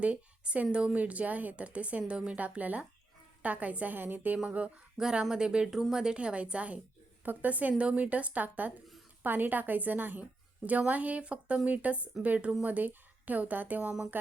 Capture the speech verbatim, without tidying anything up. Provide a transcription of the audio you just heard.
सेंधव मीठ जे आहे तर ते सेंधव मीठ आपल्याला टाकायचं आहे आणि ते मग घरामध्ये बेडरूममध्ये ठेवायचं आहे. फक्त सेंधव मीठच टाकतात, पाणी टाकायचं नाही. जेव्हा हे फक्त मीठच बेडरूममध्ये ठेवतात तेव्हा मग काय.